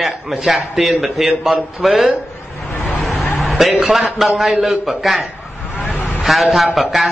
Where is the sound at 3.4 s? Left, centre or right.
Centre.